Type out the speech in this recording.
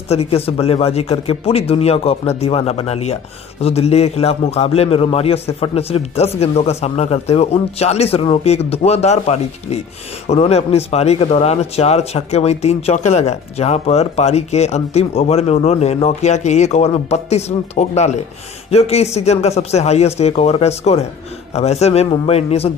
तरीके से बल्लेबाजी करके पूरी दुनिया को अपना दीवाना बना लिया। तो दिल्ली के खिलाफ मुकाबले में रोमारियो सेफर्ट ने सिर्फ 10 गेंदों का सामना करते हुए 39 रनों की एक धुआंधार पारी खेली। उन्होंने अपनी इस पारी के दौरान 4 छक्के वहीं 3 चौके लगाए, जहां पर पारी के अंतिम ओवर में उन्होंने नोकिया के एक ओवर में 32 रन ठोक डाले, जो कि इस सीजन का सबसे हाईएस्ट एक ओवर का स्कोर है। अब ऐसे में मुंबई इंडियंस ने